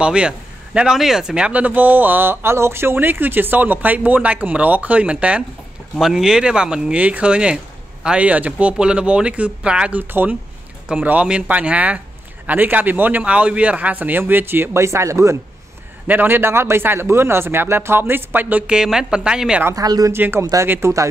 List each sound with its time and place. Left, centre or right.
0.0 s speech: centre; by 15.3 s right
16.1 s speech: right
18.7 s speech: centre
19.7 s speech: right
20.1 s speech: right